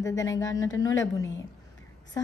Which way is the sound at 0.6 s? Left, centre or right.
Left.